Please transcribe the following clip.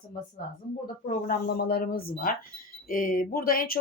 Lazım. Burada programlamalarımız var. Burada en çok